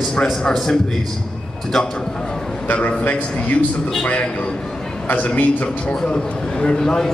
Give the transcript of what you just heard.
Express our sympathies to Dr. That reflects the use of the triangle as a means of torture. We're delighted.